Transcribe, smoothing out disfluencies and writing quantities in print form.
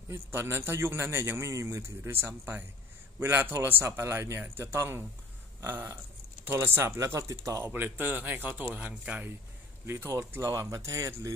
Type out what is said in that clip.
ตอนนั้นถ้ายุคนั้นเนี่ยยังไม่มีมือถือด้วยซ้ำไป เวลาโทรศัพท์อะไรเนี่ยจะต้อง โทรศัพท์แล้วก็ติดต่อโอเปอเรเตอร์ให้เขาโทรทางไกล หรือโทรระหว่างประเทศหรือ